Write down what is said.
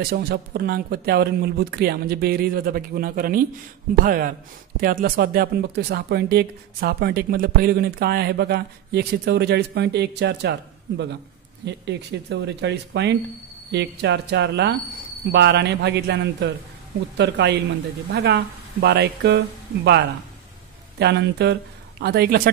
दशांश, पूर्णांक व त्यावरील मूलभूत क्रिया म्हणजे बेरीज, वजाबाकी, गुणाकार आणि भागाकार. त्यातला स्वाध्याय आपण बघतोय 6.1. 6.1 मधलं पहिलं गणित काय आहे बघा, 144.144. बघा, हे 144.144ला 12ने भागितल्यानंतर उत्तर काय येईल म्हणतात ते. भागा 12 1 12. त्यानंतर आता एक लक्षात.